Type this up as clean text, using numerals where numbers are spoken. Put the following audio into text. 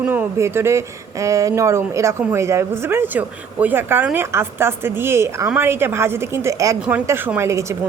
ভেতরে নরম এরকম হয়ে যাবে, বুঝতে পেরেছো? ওই কারণে আস্তে আস্তে দিয়ে আমার এইটা ভাজতে কিন্তু 1 ঘন্টা সময় লেগেছে।